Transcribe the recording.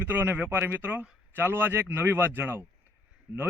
મિત્રો અને વેપારી મિત્રો, ચાલો આજે એક નવી વાત જણાવું. નવી.